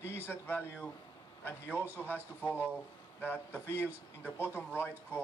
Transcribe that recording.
DSET value, and he also has to follow that the fields in the bottom right corner.